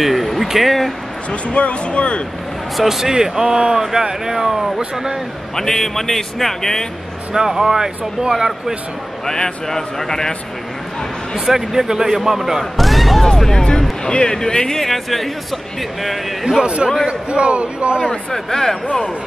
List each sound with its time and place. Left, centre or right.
0.0 s a sound: centre
0.5 s speech: centre
1.3 s speech: left
2.8 s speech: centre
3.1 s speech: right
5.6 s speech: centre
7.3 s speech: centre
9.2 s speech: centre
11.3 s speech: centre
13.4 s speech: centre
14.0 s speech: left
14.9 s speech: centre
16.6 s a man's voice: right
18.3 s speech: centre